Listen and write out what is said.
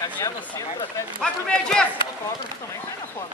Vai pro meio, Diego!